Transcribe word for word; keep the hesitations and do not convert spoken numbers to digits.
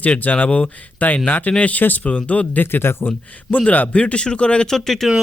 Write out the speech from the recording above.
জানাবো, তাই না টেনে শেষ পর্যন্ত দেখতে থাকুন। বন্ধুরা, ভিডিওটি শুরু করার আগে ছোট্ট একটি।